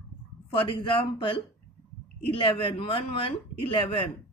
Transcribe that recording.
For example, 11, 1 1 11.